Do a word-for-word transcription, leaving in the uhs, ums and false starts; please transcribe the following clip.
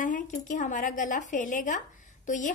है, क्योंकि हमारा गला फैलेगा तो ये।